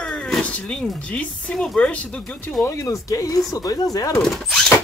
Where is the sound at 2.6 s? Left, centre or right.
Left.